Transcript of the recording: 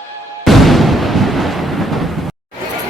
(no speech)